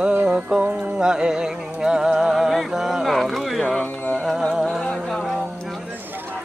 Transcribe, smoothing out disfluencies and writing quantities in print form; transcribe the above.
Công eng da ôn thương.